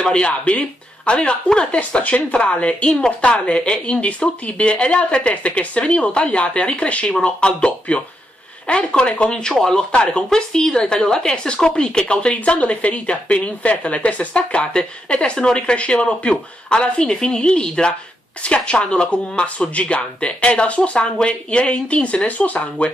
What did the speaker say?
Variabili, aveva una testa centrale immortale e indistruttibile e le altre teste che se venivano tagliate ricrescevano al doppio. Ercole cominciò a lottare con quest'idra, gli tagliò la testa e scoprì che cauterizzando le ferite appena inferte alle teste staccate, le teste non ricrescevano più. Alla fine finì l'idra schiacciandola con un masso gigante e dal suo sangue e intinse nel suo sangue.